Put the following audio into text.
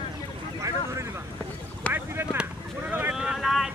ধরে নিবা, হোয়াইট দিবেন না।